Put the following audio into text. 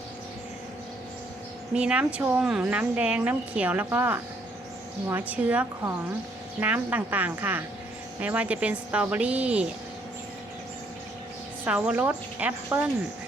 มีน้ำชง น้ำแดง น้ำเขียว แล้วก็ หัวเชื้อของน้ำต่างๆค่ะ ไม่ว่าจะเป็นสตรอเบอรี่ เสาวรสแอปเปิ้ล